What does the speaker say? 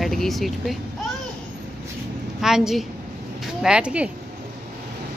बैठ गई सीट पे। हाँ जी बैठ गए।